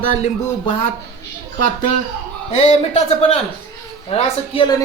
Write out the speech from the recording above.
लिंबू, भात पातळ, ए मिठाचं पण आण. असं केलं.